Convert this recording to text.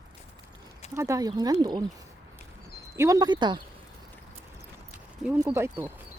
Nakadayo hanggang doon. Iwan ba kita? Iwan ko ba ito?